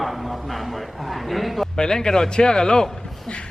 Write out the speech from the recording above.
รับน้ำไว้ ไปเล่นกระโดดเชือกกับลูก